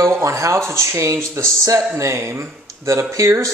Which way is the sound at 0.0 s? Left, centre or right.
Right.